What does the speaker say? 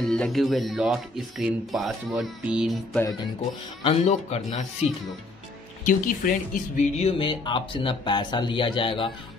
लगे हुए lock screen, password, pin, pattern को अनलॉक करना सीख लो। क्योंकि फ्रेंड इस वीडियो में आपसे ना पैसा लिया जाएगा।